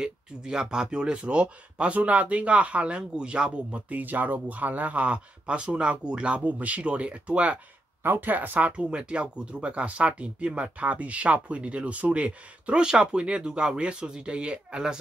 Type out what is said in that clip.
သူတွေကဘာပြောလဲဆိုတော့ ဘာစီလိုနာအသင်းကဟာလန်ကိုရဖို့မသေးကြတော့ဘူး။ဟာလန်ဟာဘာစီလိုနာကိုလာဖို့မရှိတော့တဲ့အတွက် နောက်ထပ်အစားထိုးမဲ့တယောက်ကိုသူတို့ဘက်ကစတင်ပစ်မှတ်ထားပြီးရှာဖွေနေတယ်လို့ဆိုတယ်။သူတို့ရှာဖွေနေတဲ့သူက Real Sociedad ရဲ့